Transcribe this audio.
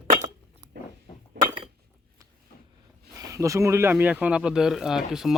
দর্শক মণ্ডলী, আমি এখন আপনাদের কিছু।